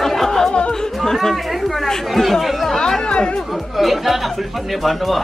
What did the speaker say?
एकजना फुल टिप्ने भन्नुभयो।